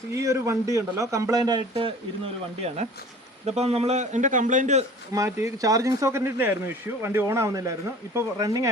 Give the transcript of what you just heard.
ഈ ഒരു വണ്ടി ഉണ്ടല്ലോ, കംപ്ലൈന്റ് ആയിട്ട് ഇരുന്ന ഒരു വണ്ടിയാണ്. ഇതിപ്പം നമ്മൾ എന്റെ കംപ്ലൈൻറ്റ് മാറ്റി. ചാർജിങ് സോക്കറ്റിന്റെ ആയിരുന്നു ഇഷ്യൂ, വണ്ടി ഓൺ ആവുന്നില്ലായിരുന്നു. ഇപ്പോൾ റണ്ണിങ്.